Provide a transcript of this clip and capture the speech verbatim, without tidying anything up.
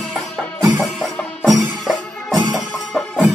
(no speech)